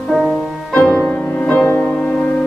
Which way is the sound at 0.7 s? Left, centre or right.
Centre.